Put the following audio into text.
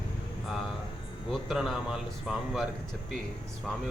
ఆ గోత్రనామాలను స్వామివారికి చెప్పి స్వామి.